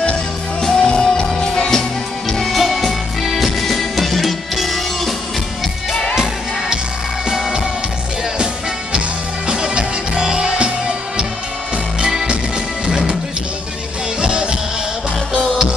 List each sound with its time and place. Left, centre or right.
0.7 s music: centre
2.2 s music: centre
7.2 s music: centre
9.5 s music: centre
12.0 s music: centre
14.2 s music: right